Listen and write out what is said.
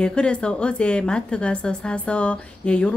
그래서 어제 마트 가서 사서